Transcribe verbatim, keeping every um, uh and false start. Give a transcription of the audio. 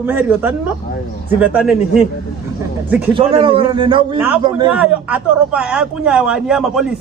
Meherio tanno zivetane nihi zikhishone na akunyayo atoropa akunyayo wani ya mapolisi.